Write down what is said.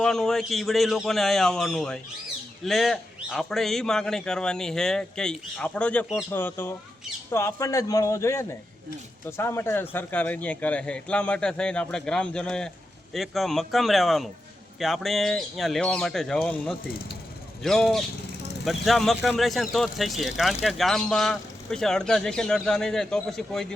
આવવાનું હોય કે ઈવડે લોકોને અહીંયા આવવાનું હોય? એટલે આપણે એ માગણી કરવાની છે કે આપણો જે કોઠો હતો તો આપણને જ મળવો જોઈએ ને, તો શા માટે સરકાર અન્યાય કરે છે? એટલા માટે થઈને આપણે ગ્રામજનોએ એક મક્કમ રહેવાનું કે આપણે અહીંયા લેવા માટે જવાનું નથી. જો બધા મક્કમ રહેશે ને તો જ થશે, કારણ કે ગામમાં પછી અડધા જશે ને અડધા નહીં જાય તો પછી કોઈ દિવસ.